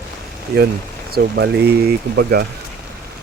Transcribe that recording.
Yun. So bali kumbaga.